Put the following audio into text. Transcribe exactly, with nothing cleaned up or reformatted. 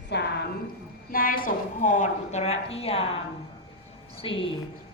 สาม นายสมพร อุตรทิยาง สี่.